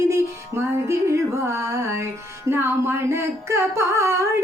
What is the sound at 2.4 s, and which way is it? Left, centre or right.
Carnatic music, right.